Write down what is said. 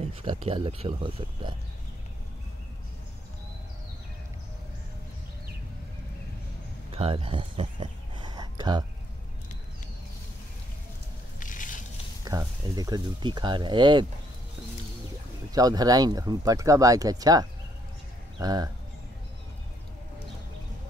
इसका क्या लक्षण हो सकता है? खा रहे हैं, खा खा, ये देखो जूती खा रहे हैं। ए चौधराइन हम पटका बाइक। अच्छा हाँ।